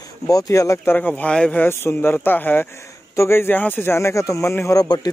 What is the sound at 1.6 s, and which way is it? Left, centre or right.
Speech, left.